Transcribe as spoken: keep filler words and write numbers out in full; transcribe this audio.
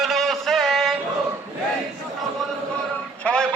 জুলুসে। সবাই।